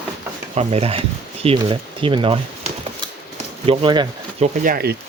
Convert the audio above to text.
คว่ำไม่ได้ ที่มันเล็กที่มันน้อย ยกแล้วกัน ยกก็ยากอีก